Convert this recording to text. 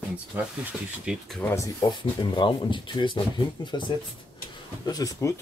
Ganz praktisch, die steht quasi offen im Raum und die Tür ist nach hinten versetzt. Das ist gut.